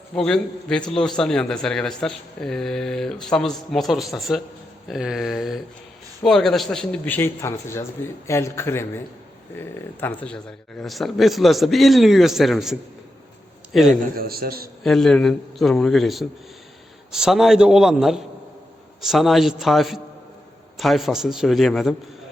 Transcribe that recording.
Bugün Beytullah Usta'nın yanındayız arkadaşlar. Ustamız motor ustası. Bu arkadaşlar şimdi bir şey tanıtacağız. Bir el kremi tanıtacağız arkadaşlar. Beytullah Usta, bir elini bir gösterir misin? Elini. Evet arkadaşlar. Ellerinin durumunu görüyorsun. Sanayide olanlar, sanayici tayfası söyleyemedim.